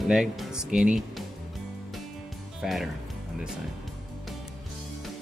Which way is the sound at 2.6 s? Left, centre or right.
Centre.